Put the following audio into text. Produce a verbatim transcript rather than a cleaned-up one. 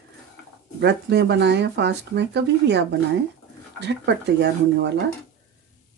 व्रत में बनाएं, फास्ट में, कभी भी आप बनाएं, झटपट तैयार होने वाला।